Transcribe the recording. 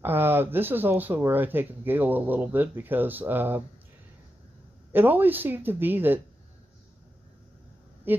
This is also where I take and giggle a little bit because it always seemed to be that it